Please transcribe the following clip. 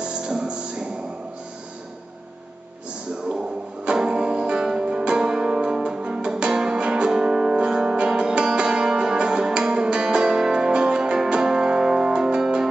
Distance seems so bleak.